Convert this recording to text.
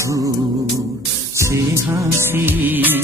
ସେ হাসি।